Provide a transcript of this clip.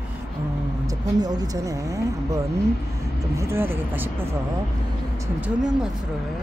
이제 봄이 오기 전에 한번 좀 해줘야 되겠다 싶어서 지금 저면관수를